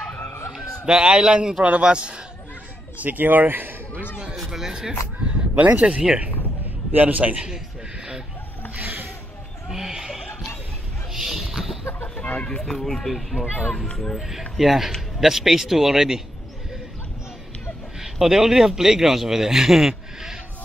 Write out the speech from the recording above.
The island in front of us, Siquijor. Where's Valencia? Valencia is here, the other side. I guess there will be more houses there. Yeah, that's phase 2 already. Oh, they already have playgrounds over there.